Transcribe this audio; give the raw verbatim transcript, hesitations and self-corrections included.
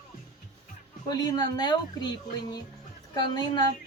Коліна не укріплені, тканина.